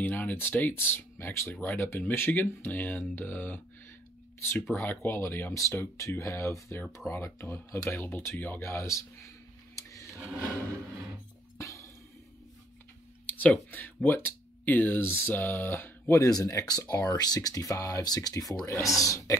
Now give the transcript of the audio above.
The United States, actually right up in Michigan, and super high quality. I'm stoked to have their product available to y'all guys. So what is an XR65 64S?